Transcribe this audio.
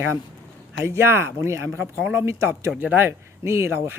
ครับ หายาพวกนี้ครับของเรามีตอบโจทย์จะได้ นี่เรา